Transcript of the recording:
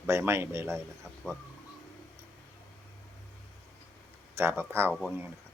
ใบไม้ใบไรล่ะครับ พวกกาบบักพร้าวพวกนี้นะครับ